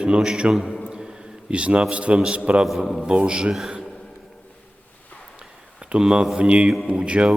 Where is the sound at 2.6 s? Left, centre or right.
Centre.